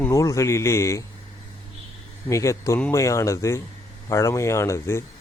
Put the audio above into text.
நூல்களிலே மிக தொன்மையானது, பழமையானது.